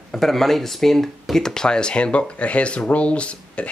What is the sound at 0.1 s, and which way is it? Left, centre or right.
Speech, centre.